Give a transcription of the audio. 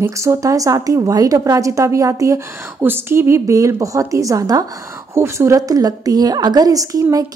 Mix होता है। साथ ही वाइट अपराजिता भी आती है, उसकी भी बेल बहुत ही ज़्यादा खूबसूरत लगती है। अगर इसकी मैं